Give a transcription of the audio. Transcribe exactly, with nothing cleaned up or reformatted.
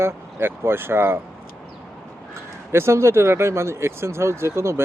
এক পয়সা। এসএমজেড এরাটাই money exchange house যে কোনো।